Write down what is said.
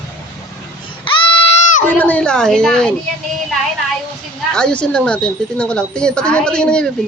Hindi mo na hilahin. Hindi yan hihilahin, ayusin nga. Ayusin lang natin. Titingnan ko lang. Tingin, patingin, patingin ng ngipin.